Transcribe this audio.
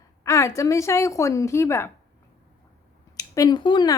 อาจจะไม่ใช่คนที่แบบ เป็นผู้น